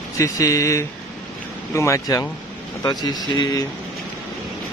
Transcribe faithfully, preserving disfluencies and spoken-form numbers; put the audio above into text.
Sisi Lumajang atau sisi.